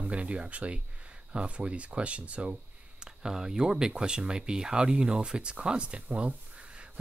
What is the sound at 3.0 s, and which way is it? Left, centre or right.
Speech, centre.